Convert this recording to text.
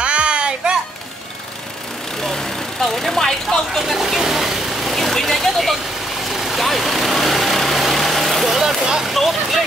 Hai, ba. Từ cái mày từ từ từ tao kêu quỷ này chứ từ từ. Trời. Vỡ lên nữa. Tốt.